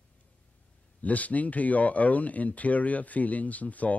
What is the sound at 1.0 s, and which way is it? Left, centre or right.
Speech, left.